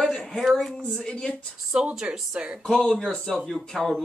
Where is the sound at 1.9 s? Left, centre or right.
Right.